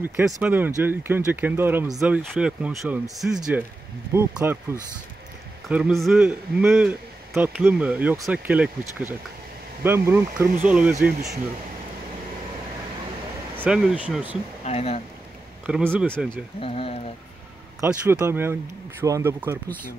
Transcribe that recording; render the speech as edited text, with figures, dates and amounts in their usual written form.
Kesmeden önce ilk önce kendi aramızda şöyle konuşalım. Sizce bu karpuz kırmızı mı, tatlı mı yoksa kelek mi çıkacak? Ben bunun kırmızı olabileceğini düşünüyorum. Sen ne düşünüyorsun? Aynen. Kırmızı mı sence? Hı hı, evet. Kaç kilo tahminen şu anda bu karpuz?